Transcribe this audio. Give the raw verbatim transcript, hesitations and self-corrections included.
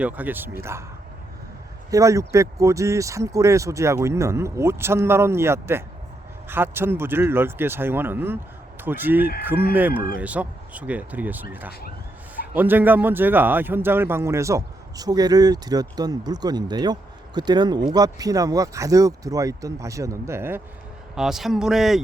기억하겠습니다. 해발 육백 고지 산골에 소재하고 있는 오천만 원 이하대 하천 부지를 넓게 사용하는 토지 급매물로 해서 소개해 드리겠습니다. 언젠가 한번 제가 현장을 방문해서 소개를 드렸던 물건인데요. 그때는 오가피 나무가 가득 들어와 있던 밭이었는데, 아, 삼분의